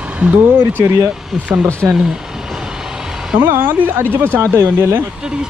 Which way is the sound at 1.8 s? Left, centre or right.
Centre.